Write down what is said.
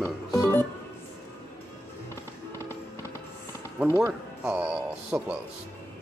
Moons. One more? Oh, so close.